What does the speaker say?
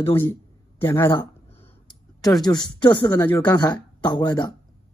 东西，点开它，这就是这四个呢，就是刚才导过来的。